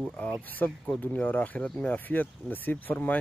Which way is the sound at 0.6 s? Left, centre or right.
Left.